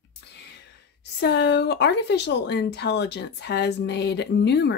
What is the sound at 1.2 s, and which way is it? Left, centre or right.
Speech, left.